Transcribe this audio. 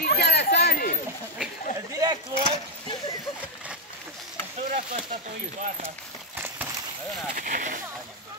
Így kell leszállni? Ez direkt volt! A szórakoztatóiparnak. Nagyon át.